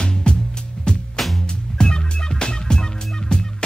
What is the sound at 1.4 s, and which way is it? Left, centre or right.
Music, left.